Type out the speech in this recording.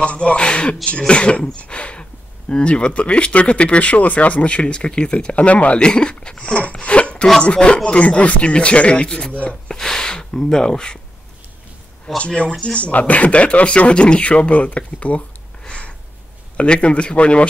Не, вот видишь, только ты пришел, и сразу начались какие-то эти аномалии. Тунгусский метеорит. Да уж. Может, мне уйти снова? А до этого все вроде ничего было так неплохо. Олег до сих пор не может.